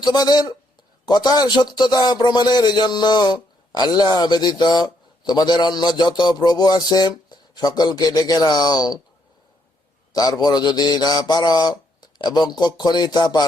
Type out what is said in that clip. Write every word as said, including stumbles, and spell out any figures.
তোমাদের কথার সত্যতা প্রমাণের জন্য আল্লাহ ব্যতীত তোমাদের অন্য যত প্রভু আছে সকলকে ডেকে নাও। তারপর যদি না পারো এবং কখনই তা পারো।